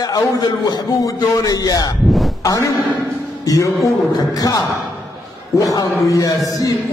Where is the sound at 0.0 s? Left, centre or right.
Left.